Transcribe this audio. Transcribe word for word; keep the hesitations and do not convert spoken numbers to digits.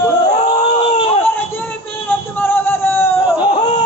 అమరజీవి PV Narasimha Rao గారు.